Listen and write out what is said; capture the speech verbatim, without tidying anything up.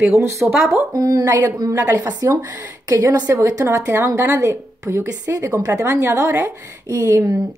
pegó un sopapo, un aire, una calefacción que yo no sé, porque esto nomás te daban ganas de, pues yo qué sé, de comprarte bañadores y,